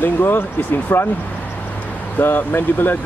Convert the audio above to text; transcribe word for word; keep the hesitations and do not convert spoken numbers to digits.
Lingual is in front, the mandibular.